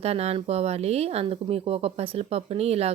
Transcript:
నానిపోవాలి. అందుకు మీకు ఒక పెసరపప్పుని ఇలా.